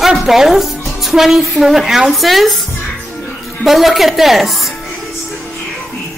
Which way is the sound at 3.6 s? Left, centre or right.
Centre.